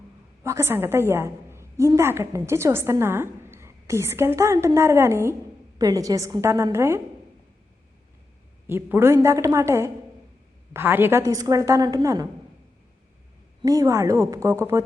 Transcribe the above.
ఒక సంగతయ్యా, ఇందాకటి నుంచి చూస్తున్నా, తీసుకెళ్తా అంటున్నారు గాని పెళ్లి చేసుకుంటాననరే. ఇప్పుడు ఇందాకటి మాటే, భార్యగా తీసుకువెళ్తానంటున్నాను. మీ వాళ్ళు ఒప్పుకోకపోతే.